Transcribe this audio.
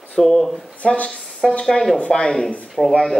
So such kind of findings provide